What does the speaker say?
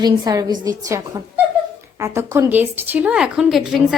Service দিচ্ছে এখন। এতক্ষণ গেস্ট ছিল, এখন কেটারিং।